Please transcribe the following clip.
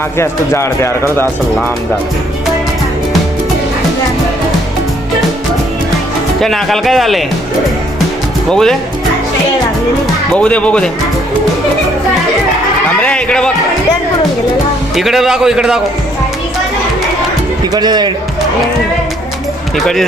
जास्त झाड तयार करत असं लांब झाड. त्या नाकाला काय झालंय? बघू दे, बघू दे, बघू दे. थांब रे, इकडे बघ, इकडे दाखव, इकडे दाखव. तिकडच्या साईड, तिकडच्या.